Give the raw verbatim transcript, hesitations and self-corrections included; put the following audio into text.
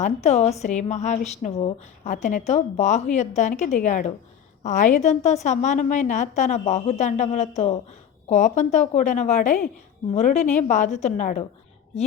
దాంతో శ్రీ మహావిష్ణువు అతనితో బాహుయుద్ధానికి దిగాడు. ఆయుధంతో సమానమైన తన బాహుదండములతో కోపంతో కూడిన వాడై మురుడిని బాదుతున్నాడు.